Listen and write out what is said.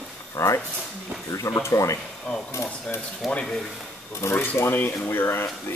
All right, here's number 20. Oh, come on, Spence. 20, baby. Number 20, and we are at the